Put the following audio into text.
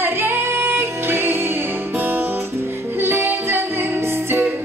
Реки ледяным.